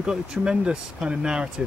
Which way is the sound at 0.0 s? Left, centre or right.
Centre.